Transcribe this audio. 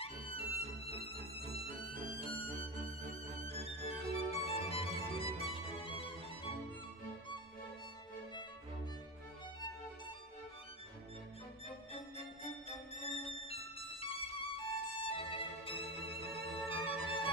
(no speech)